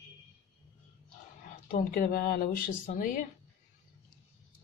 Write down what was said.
احطهم كده بقى على وش الصينية.